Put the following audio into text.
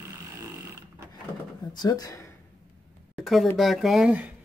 That's it. The cover back on.